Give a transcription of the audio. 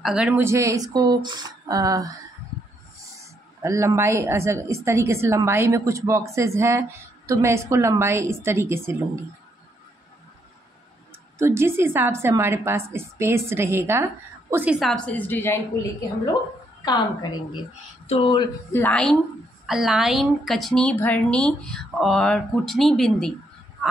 अगर मुझे इसको लंबाई इस तरीके से लंबाई में कुछ बॉक्सेस हैं तो मैं इसको लंबाई इस तरीके से लूँगी। तो जिस हिसाब से हमारे पास स्पेस रहेगा उस हिसाब से इस डिज़ाइन को लेके हम लोग काम करेंगे। तो लाइन, अलाइन, कचनी, भरनी और कुटनी, बिंदी।